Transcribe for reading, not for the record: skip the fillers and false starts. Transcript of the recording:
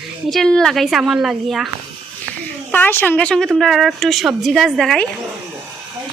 এটা লাগাইছে আমার লাগিয়া। তার সঙ্গে সঙ্গে তোমরা আর একটু সবজি গাছ দেখাই।